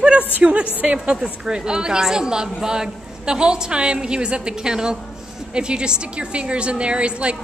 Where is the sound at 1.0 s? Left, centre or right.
Right.